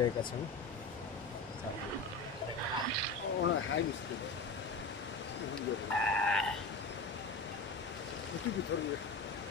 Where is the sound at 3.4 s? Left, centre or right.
Left.